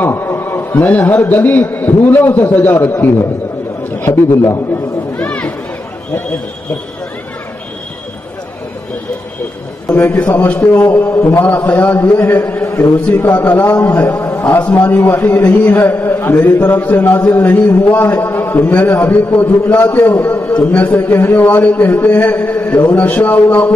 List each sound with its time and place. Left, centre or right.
0.0 s a sound: left
0.7 s a man's voice: left
5.1 s chatter: centre
9.8 s a man's voice: left
11.1 s a man's voice: left
11.5 s a man's voice: left
12.3 s a man's voice: left